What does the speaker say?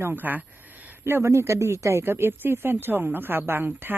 น้องค่ะ แล้ววันนี้ก็ดีใจกับ FC แฟนช่องเนาะค่ะบางท่าน